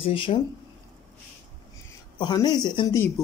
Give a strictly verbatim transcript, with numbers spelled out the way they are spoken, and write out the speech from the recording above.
Ohanaeze Ndigbo.